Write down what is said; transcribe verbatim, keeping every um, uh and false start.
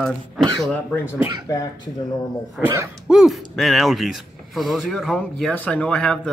Uh, so that brings them back to their normal four. Woo! Man, allergies. For those of you at home, yes, I know I have the